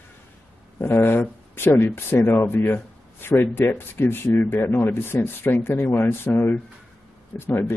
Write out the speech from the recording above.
70% of your thread depth gives you about 90% strength anyway, so it's no big.